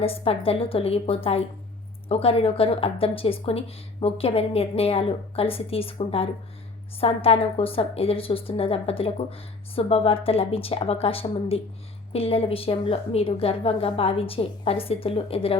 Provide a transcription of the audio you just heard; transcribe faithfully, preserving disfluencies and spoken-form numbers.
మనస్పర్ధలు తొలగిపోతాయి. ఒకరినొకరు అర్థం చేసుకుని ముఖ్యమైన నిర్ణయాలు కలిసి తీసుకుంటారు. సంతానం కోసం ఎదురు చూస్తున్న దంపతులకు శుభవార్త లభించే అవకాశం ఉంది. పిల్లల విషయంలో మీరు గర్వంగా భావించే పరిస్థితులు ఎదురవు.